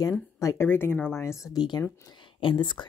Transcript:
Like everything in our line is vegan. And this